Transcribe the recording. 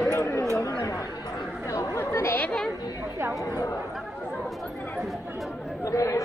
我在那边。